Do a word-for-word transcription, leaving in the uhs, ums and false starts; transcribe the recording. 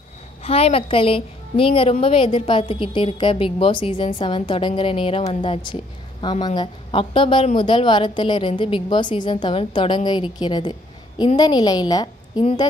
Hi மக்களே, நீங்கள் ரொம்பவே எதிர்பார்த்துக்கிட்டு இருக்க Bigg Boss season seven தொடங்குற நேரம் வந்தாச்சு. ஆமாங்க, அக்டோபர் முதல் வாரத்திலிருந்து Bigg Boss season seven தொடங்க இருக்கிறது. இந்த நிலையில் இந்த